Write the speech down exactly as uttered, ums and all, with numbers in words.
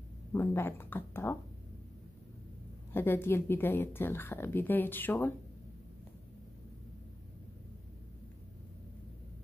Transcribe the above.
ومن بعد نقطعه. هذا ديال بداية الخ... بداية الشغل.